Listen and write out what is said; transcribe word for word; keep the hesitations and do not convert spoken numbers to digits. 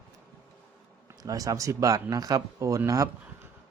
ร้อยสามสิบ บาทนะครับ โอนนะครับ